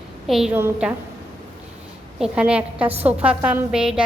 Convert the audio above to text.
এই রুমটা। এখানে একটা sofa cum bed.